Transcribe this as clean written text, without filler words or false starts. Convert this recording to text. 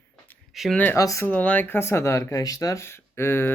Şimdi asıl olay kasada arkadaşlar.